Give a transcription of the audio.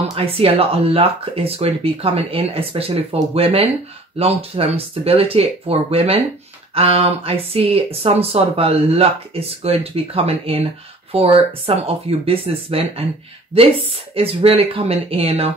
I see a lot of luck is going to be coming in, especially for women, long-term stability for women. I see some sort of a luck is going to be coming in for some of you businessmen, and this is really coming in.